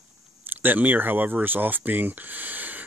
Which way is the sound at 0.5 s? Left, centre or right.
Right.